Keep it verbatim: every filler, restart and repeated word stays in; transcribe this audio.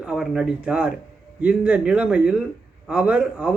அவர் நடித்தார். இந்த நிலைமையில் அவர்.